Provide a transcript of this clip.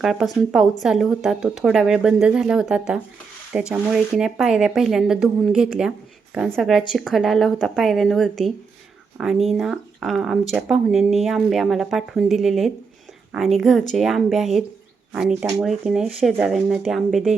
सकाळपासून पाऊस चालू होता, तो थोडा वेळ बंद झाला होता आता. त्याच्यामुळे की नाही पायऱ्या पहिल्यांदा धुवून घेतल्या, कारण सगळा चिखल आला होता पायऱ्यांवरती. आणि ना आमच्या पाहुण्यांनी आंबे आम्हाला पाठवून दिलेले आहेत आणि घरचे आंबे आहेत आणि त्यामुळे की नाही शेजाऱ्यांना ते आंबे द्यायचे.